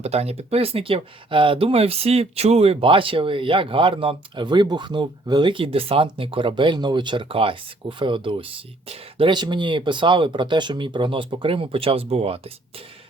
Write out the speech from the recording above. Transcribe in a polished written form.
Питання підписників. Думаю, всі чули, бачили, як гарно вибухнув великий десантний корабель Новочеркаськ у Феодосії. До речі, мені писали про те, що мій прогноз по Криму почав збуватись.